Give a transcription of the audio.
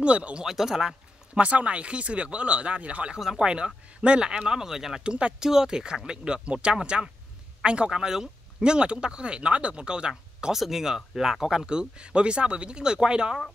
Người mà ủng hộ anh Tuấn Xà Lan mà sau này khi sự việc vỡ lở ra thì là họ lại không dám quay nữa. Nên là em nói mọi người rằng là chúng ta chưa thể khẳng định được 100% anh Khau Cám nói đúng, nhưng mà chúng ta có thể nói được một câu rằng có sự nghi ngờ là có căn cứ. Bởi vì sao? Bởi vì những cái người quay đó.